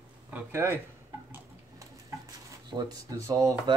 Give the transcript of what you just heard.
Okay, so let's dissolve